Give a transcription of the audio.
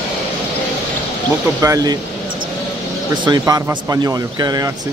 Molto belli. Questi sono i parva spagnoli, ok ragazzi?